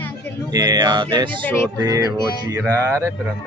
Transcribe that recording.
E adesso devo girare per andare.